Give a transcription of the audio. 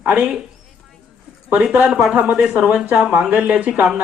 आणि परित्राण पाठामध्ये सर्वांच्या मांगल्याची कामना.